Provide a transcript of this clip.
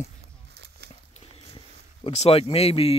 Looks like maybe